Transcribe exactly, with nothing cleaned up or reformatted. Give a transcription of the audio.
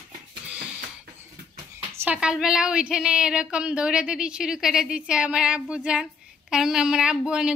সকালবেলা উঠে এরকম দৌড়াদৌড়ি শুরু করে দিছে আমার আব্বু যান, কারণ আমার আব্বু অনেক।